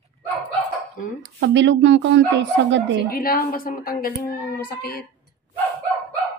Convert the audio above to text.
Hmm? Pabilog ng kaunti, sagad eh. Sige lang, basta matanggal yung masakit.